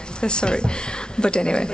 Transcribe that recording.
Sorry, but anyway.